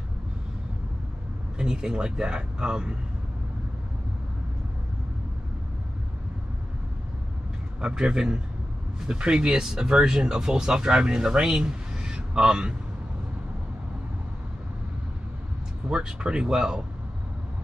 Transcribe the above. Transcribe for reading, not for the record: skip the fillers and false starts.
Anything like that. I've driven the previous version of full self-driving in the rain. It works pretty well.